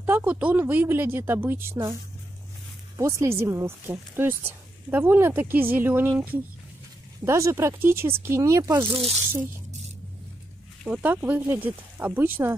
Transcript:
Так вот он выглядит обычно после зимовки. То есть довольно-таки зелененький, даже практически не пожухший. Вот так выглядит обычно.